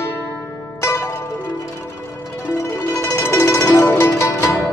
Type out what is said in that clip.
(no speech)